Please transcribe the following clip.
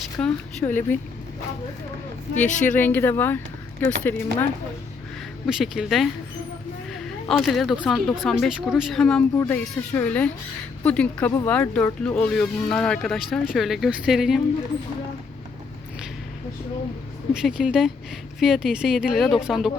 Başka şöyle bir yeşil rengi de var. Göstereyim ben. Bu şekilde 6 lira 90, 95 kuruş. Hemen burada ise şöyle puding kabı var. Dörtlü oluyor bunlar arkadaşlar. Şöyle göstereyim. Bu şekilde fiyatı ise 7 lira 99.